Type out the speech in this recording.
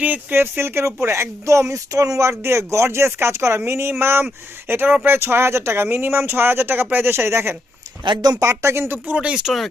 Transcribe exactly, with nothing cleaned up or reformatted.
Crepe সিল্কের উপরে একদম স্টোন ওয়ার্ক দিয়ে গর্জিয়াস কাজ করা। মিনিমাম এটারও প্রায় ছয় হাজার টাকা, মিনিমাম ছয় হাজার টাকা প্রাইজের শাড়ি। দেখেন, একদম পাটটা কিন্তু পুরোটাই স্টোনের।